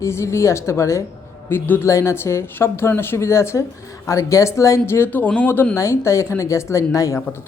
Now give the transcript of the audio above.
Easily আসতে পারে। বিদ্যুৎ লাইন আছে, সব ধরনের সুবিধা আছে। আর গ্যাস লাইন যেহেতু অনুমোদন নাই, তাই এখানে গ্যাস লাইন নাই আপাতত।